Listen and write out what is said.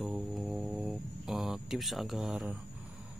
Untuk tips agar